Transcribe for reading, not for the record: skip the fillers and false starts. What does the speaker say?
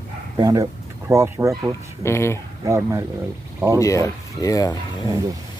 Found out cross-reference and got them at auto parts. And